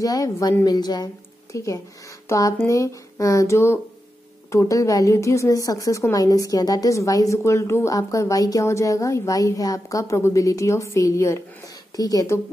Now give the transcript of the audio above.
जाए, 1 मिल जाए, ठीक है। तो आपने जो टोटल वैल्यू थी उसमें से सक्सेस को माइनस किया, that is y is equal to आपका y क्या हो जाएगा, y है आपका probability of failure, ठीक है। तो।